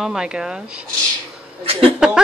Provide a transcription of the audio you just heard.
Oh my gosh.